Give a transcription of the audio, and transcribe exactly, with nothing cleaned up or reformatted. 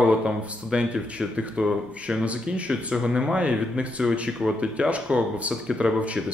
Там в студентів чи тих, хто щойно закінчують, цього немає, і від них цього очікувати тяжко, бо все-таки треба вчитися.